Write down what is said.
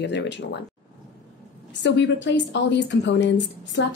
Of the original one. So we replaced all these components, slapped